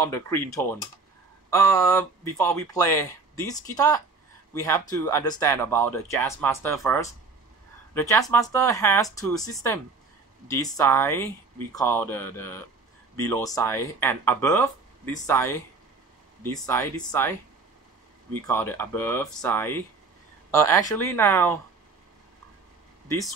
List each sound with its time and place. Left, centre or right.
0.0 s speech: centre